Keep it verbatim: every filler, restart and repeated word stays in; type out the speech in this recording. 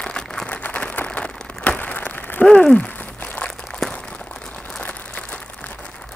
Mm.